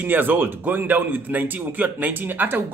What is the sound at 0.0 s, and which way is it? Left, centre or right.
Speech, right.